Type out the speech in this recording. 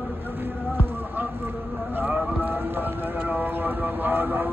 كبيرا والحمد لله.